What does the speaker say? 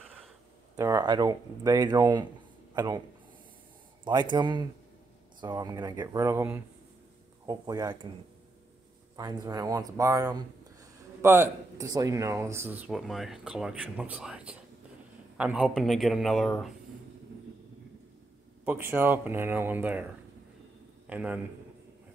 I don't like them, so I'm gonna get rid of them. Hopefully I can find someone that wants to buy them. But just let you know, this is what my collection looks like. I'm hoping to get another bookshelf and then another one there. And then